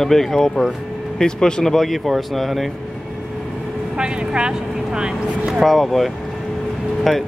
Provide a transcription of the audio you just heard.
A big helper. He's pushing the buggy for us now, honey. Probably going to crash a few times. I'm sure. Probably. Hey,